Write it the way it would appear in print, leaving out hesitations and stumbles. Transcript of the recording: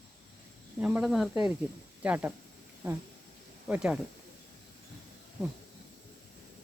നമ്മുടെ നേർക്കായിരിക്കും ചാട്ടം. ആ, പോയി ചാടും.